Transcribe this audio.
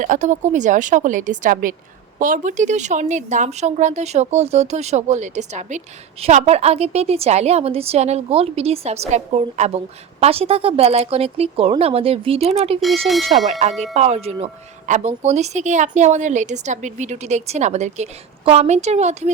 অথবা কমে যাওয়ার সকল লেটেস্ট আপডেট। পরবর্তীতে স্বর্ণের দাম সংক্রান্ত সকল তথ্য, সকল লেটেস্ট আপডেট সবার আগে পেতে চাইলে আমাদের channel gold BD subscribe করুন এবং পাশে থাকা বেল আইকনে ক্লিক করুন আমাদের ভিডিও নোটিফিকেশন সবার আগে পাওয়ার জন্য। এবং কোন দেশ থেকে আপনি আমাদের লেটেস্ট আপডেট ভিডিওটি দেখছেন, আমাদেরকে কমেন্টের মাধ্যমে।